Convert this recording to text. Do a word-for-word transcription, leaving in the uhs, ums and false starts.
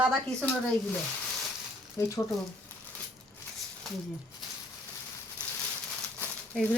রাধা কৃষ্ণের এইগুলো, এই ছোট, এই যে। এইগুলো।